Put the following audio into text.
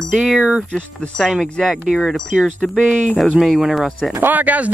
Deer, just the same exact deer it appears to be. That was me whenever I was sitting. All right guys,